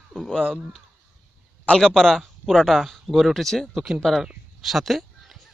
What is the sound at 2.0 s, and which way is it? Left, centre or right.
Speech, centre.